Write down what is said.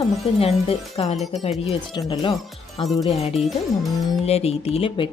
നമുക്ക് ഞണ്ട് കാലൊക്കെ കഴുകി വെച്ചിട്ടുണ്ടല്ലോ, അതുകൂടി ആഡ് ചെയ്ത് നല്ല രീതിയിൽ.